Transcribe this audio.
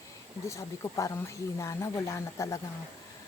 Hindi, sabi ko parang mahina na, wala na talagang.